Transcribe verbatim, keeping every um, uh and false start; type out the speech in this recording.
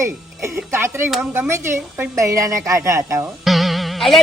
કાતરી આમ ગમે તે પણ બૈરાના કાંઠા હતા હો. અલ્યા.